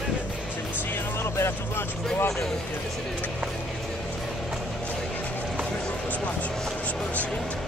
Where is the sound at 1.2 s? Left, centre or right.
Left.